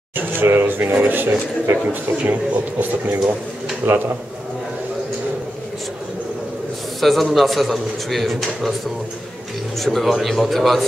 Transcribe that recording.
Że rozwinąłeś się w jakimś stopniu od ostatniego lata? Z sezonu na sezon czuję, że po prostu przybywa mi motywacji.